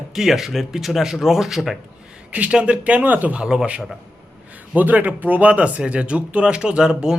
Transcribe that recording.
কি আসলে, এর পিছনে আসলে রহস্যটা কি? খ্রিস্টানদের কেন এত ভালোবাসাটা? বন্ধুরা, একটা প্রবাদ আছে যে যুক্তরাষ্ট্র যার